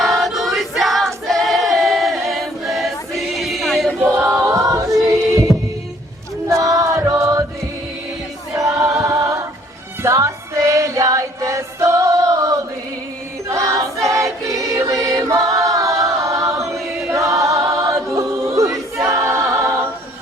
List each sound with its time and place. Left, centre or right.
0.0 s choir: centre
4.3 s choir: right
5.5 s heart sounds: centre
6.5 s chant: right
8.5 s choir: right
10.0 s music: right
13.5 s choir: right